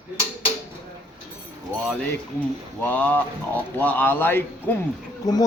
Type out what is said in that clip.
ওয়ালাইকুম ওয়া আলাইকুম।